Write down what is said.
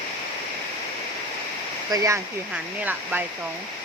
ก็อย่างที่หันนี่ละบ่าย 2